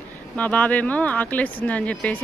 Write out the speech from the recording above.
మా బాబేమో ఆకలిస్తుంది అని చెప్పేసి.